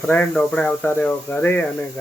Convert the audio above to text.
Friend, આપણે આવતા રહ્યો ઘરે અને.